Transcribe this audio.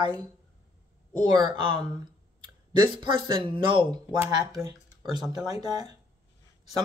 Or this person know what happened or something like that.